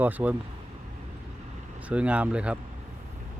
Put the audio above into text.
ก็สวย สวยงามเลยครับ